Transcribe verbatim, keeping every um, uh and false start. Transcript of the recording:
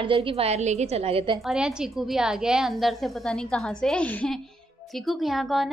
Charger की wire लेके चला गया था। और यहाँ चीकू भी आ गया है अंदर से, पता नहीं कहाँ से। चीकू यहाँ कौन है?